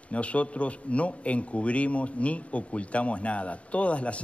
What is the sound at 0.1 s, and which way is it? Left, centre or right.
Speech, left.